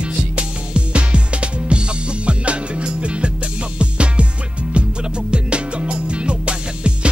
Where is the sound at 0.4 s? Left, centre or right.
Right.